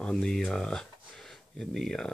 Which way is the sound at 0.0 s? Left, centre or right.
Centre.